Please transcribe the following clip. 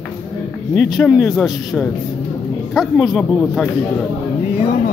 Ничем не защищается. Как можно было так играть?